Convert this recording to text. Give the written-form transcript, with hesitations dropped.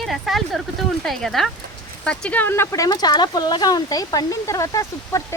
రసాలు దొరుకుతూ ఉంటాయి కదా, పచ్చిగా ఉన్నప్పుడేమో చాలా పుల్లగా ఉంటాయి, పండిన తర్వాత సూపర్.